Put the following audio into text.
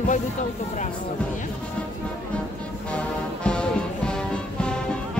Voi dut autobranul, nie?